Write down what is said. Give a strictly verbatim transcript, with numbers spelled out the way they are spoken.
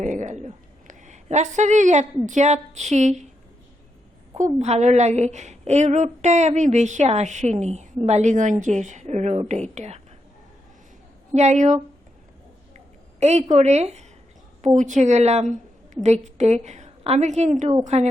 হয়ে গেল। রাস্তা দিয়ে যাচ্ছি, খুব ভালো লাগে। এই রোডটায় আমি বেশি আসিনি, বালিগঞ্জের রোড এইটা। যাই হোক, এই করে পৌঁছে গেলাম দেখতে। আমি কিন্তু ওখানে।